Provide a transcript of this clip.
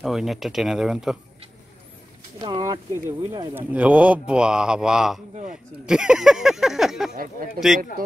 ওই নেটটা টেনে দেবেন তো। ও বাবা, ঠিক।